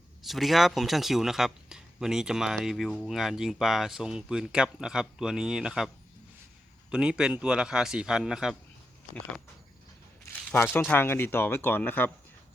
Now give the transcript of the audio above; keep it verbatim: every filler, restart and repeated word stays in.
สวัสดีครับผมช่างคิวนะครับ วันนี้จะมารีวิวงานยิงปลาทรงปืนแก๊ปนะครับ ตัวนี้นะครับ ตัวนี้เป็นตัวราคา สี่พัน นะครับ นี่ครับ ฝากช่องทางการติดต่อไว้ก่อนนะครับ